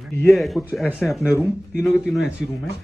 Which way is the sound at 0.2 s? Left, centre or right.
Centre.